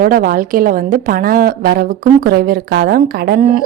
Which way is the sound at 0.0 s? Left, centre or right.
Right.